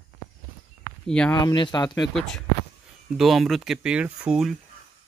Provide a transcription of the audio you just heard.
यहाँ हमने साथ में कुछ 2 अमरूद के पेड़, फूल।